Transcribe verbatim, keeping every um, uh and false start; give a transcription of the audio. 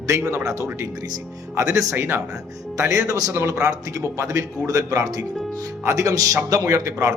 ദൈവം നമ്മുടെ authority increase ചെയ്യും. അതിന്റെ സൈനാണ് തലേ ദിവസം നമ്മൾ പ്രാർത്ഥിക്കുമ്പോൾ പതിവിൽ കൂടുതൽ പ്രാർത്ഥിക്കുന്നു, അധികം ശബ്ദമുയർത്തി പ്രാർത്ഥിക്കുന്നു.